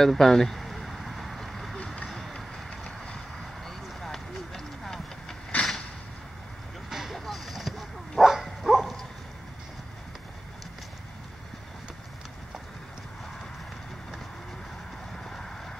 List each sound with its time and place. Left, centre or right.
0.0 s vehicle: centre
2.0 s run: centre
2.7 s vehicle: left
3.6 s a sound: centre
5.5 s a sound: left
6.9 s vehicle: centre
7.2 s a sound: centre
8.2 s bow-wow: centre
15.1 s clip-clop: centre